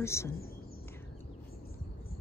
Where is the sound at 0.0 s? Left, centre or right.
Centre.